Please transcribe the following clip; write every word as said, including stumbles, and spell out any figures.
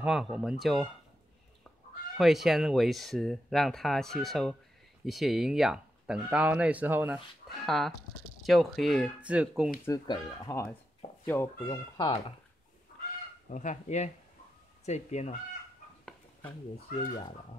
话，我们就会先维持，让它吸收一些营养，等到那时候呢，它就可以自供自给了哈，就不用怕了。我看，因为这边哦，它有些芽了啊。